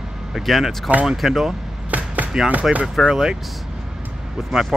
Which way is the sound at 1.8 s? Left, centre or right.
Right.